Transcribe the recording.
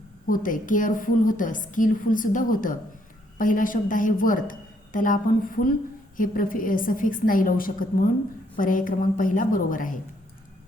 होतं आहे, केअरफुल होतं, स्किलफुलसुद्धा होतं. पहिला शब्द आहे वर्थ, त्याला आपण फुल हे सफिक्स नाही लावू शकत, म्हणून पर्याय क्रमांक पहिला बरोबर आहे.